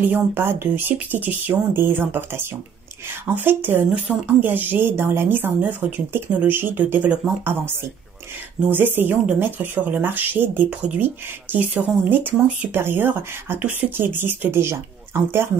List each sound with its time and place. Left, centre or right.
0.0 s a woman's voice: right